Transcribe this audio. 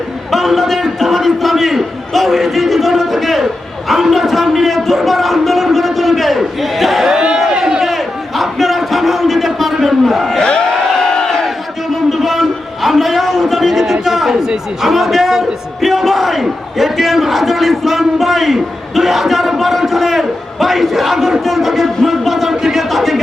বাংলাদেশ জামায়াতে ইসলামী তৌহিদি জনতাকে আমরা সামনে নিয়ে দুর্বার আন্দোলন করে তুলবে, যে আন্দোলনকে আপনারা সামাল দিতে পারবেন না। সাথী বন্ধুগণ, আমরা এও জানিয়ে দিতে চাই, আমাদের প্রিয় ভাই এটিএম আজহারুল ইসলাম ভাই 2012 সালের 22শে আগস্টের তাকে মগবাজার থেকে তাকে।